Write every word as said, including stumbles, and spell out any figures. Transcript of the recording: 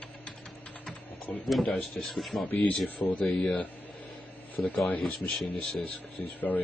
I'll call it Windows disk, which might be easier for the uh, for the guy whose machine this is, because he's very